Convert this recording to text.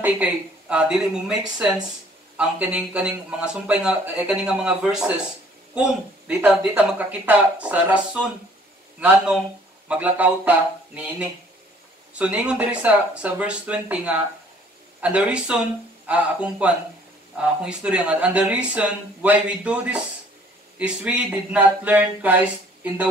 Kay dili mo make sense ang kaning mga sumpay nga kaning nga mga verses kung di ta makakita sa rason nganong maglakaw ta niini. So ningon diri sa verse 20 nga and the reason, akong kwan, akong istorya nga, and the reason why we do this is we did not learn Christ in the